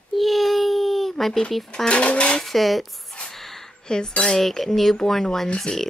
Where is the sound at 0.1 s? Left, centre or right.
Centre.